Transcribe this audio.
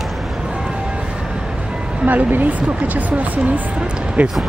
Ma l'obelisco che c'è sulla sinistra? E fu